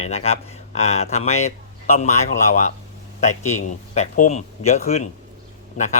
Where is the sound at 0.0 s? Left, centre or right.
Left.